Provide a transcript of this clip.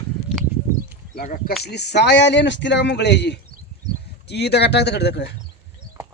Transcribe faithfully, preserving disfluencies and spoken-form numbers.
लागा कसली साय आली नुसती लागा मुगळ्याची ती दगा टाक दगड दगड.